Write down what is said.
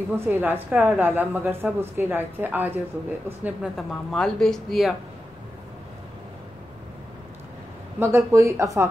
से इलाज करा डाला, मगर सब उसके इलाज से आजिज़ हो गए। उसने अपना तमाम माल बेच दिया, मगर कोई।